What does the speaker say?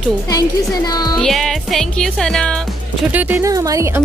Thank you Sana. Yes, thank you Sana. छोटे होते ना हमारी।